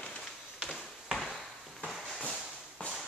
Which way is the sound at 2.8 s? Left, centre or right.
Left.